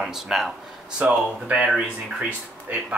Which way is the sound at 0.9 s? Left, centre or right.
Centre.